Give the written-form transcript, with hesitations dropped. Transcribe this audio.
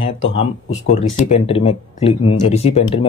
हैं तो हम उसको रिसिप्ट एंट्री में।